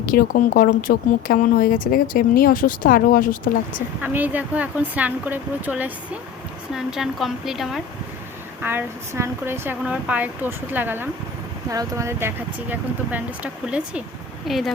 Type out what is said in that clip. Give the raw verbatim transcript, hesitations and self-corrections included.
কীরকম গরম, চোখ মুখ কেমন হয়ে গেছে দেখেছো? এমনি অসুস্থ, আরও অসুস্থ লাগছে। আমি এই দেখো এখন স্নান করে পুরো চলে এসেছি, স্নান টান কমপ্লিট আমার। আর স্নান করে এসে এখন আবার পায়ে একটু ওষুধ লাগালাম, দাঁড়াও তোমাদের দেখাচ্ছি। এখন তো ব্যান্ডেজটা খুলেছি, এই দেখো।